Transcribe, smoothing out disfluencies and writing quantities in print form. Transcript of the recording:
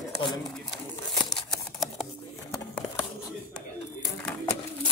So let me give.